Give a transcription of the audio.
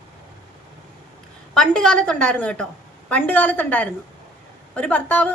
പണ്ട് കാലത്തുണ്ടായിരുന്നു കേട്ടോ, പണ്ട് കാലത്തുണ്ടായിരുന്നു. ഒരു ഭർത്താവ്